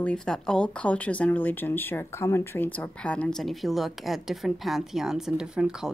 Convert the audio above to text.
Believe that all cultures and religions share common traits or patterns, and if you look at different pantheons and different cultures,